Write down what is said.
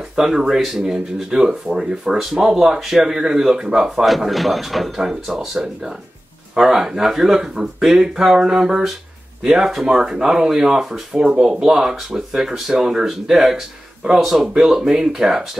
Thunder Racing Engines do it for you. For a small block Chevy, you're going to be looking about 500 bucks by the time it's all said and done. Alright, now if you're looking for big power numbers, the aftermarket not only offers 4-bolt blocks with thicker cylinders and decks, but also billet main caps to